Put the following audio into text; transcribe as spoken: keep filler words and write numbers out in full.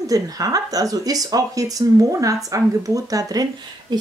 Hat. Also ist auch jetzt ein Monatsangebot da drin. Ich